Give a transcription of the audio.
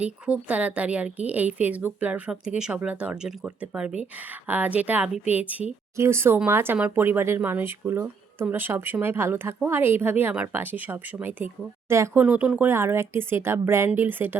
খুব তাড়াতাড়ি আর কি এই ফেসবুক প্ল্যাটফর্ম থেকে সফলতা অর্জন করতে পারবে, যেটা আমি পেয়েছি। You so much আমার পরিবারের মানুষগুলো, তোমরা সব সময় ভালো থাকো আর এইভাবেই আমার পাশে সব সময় থেকো। দেখো নতুন করে আরও একটি সেট আপ, ব্র্যান্ডিল সেট।